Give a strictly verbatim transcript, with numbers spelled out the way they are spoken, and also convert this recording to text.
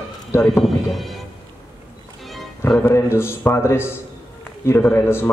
Da República, Reverendos Padres e Reverendas.